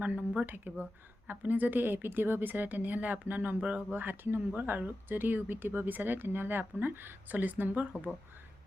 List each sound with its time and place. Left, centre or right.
0.0 s speech: right
3.6 s speech: centre
3.9 s speech: right